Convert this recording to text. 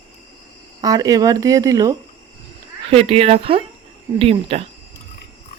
আর এবার দিয়ে দিল ফেটিয়ে রাখা ডিমটা।